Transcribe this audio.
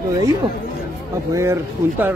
De hijo, a poder juntar.